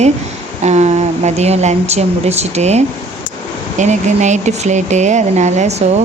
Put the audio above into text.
மதியம் லஞ்சை முடிச்சுட்டு எனக்கு நைட்டு ஃப்ளைட்டு, அதனால். ஸோ.